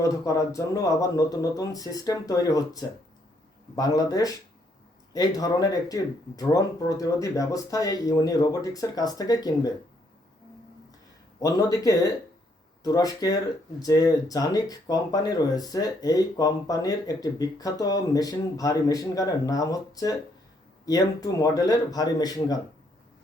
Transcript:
করার জন্য আবার নতুন নতুন সিস্টেম তৈরি হচ্ছে। বাংলাদেশ এই ধরনের একটি ড্রোন প্রতিরোধী ব্যবস্থা এই ইউনি রোবোটিক্সের কাছ থেকে কিনবে। অন্যদিকে তুরস্কের যে জানিক কোম্পানি রয়েছে, এই কোম্পানির একটি বিখ্যাত ভারী মেশিন গানের নাম হচ্ছে M2 মডেলের ভারী মেশিন গান।